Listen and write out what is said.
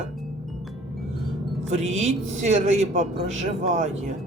В річці риба проживає.